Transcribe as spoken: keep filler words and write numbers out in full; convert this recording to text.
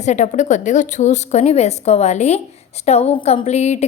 వేసేటప్పుడు కొద్దిగా చూసుకొని వేసుకోవాలి. Stove complete.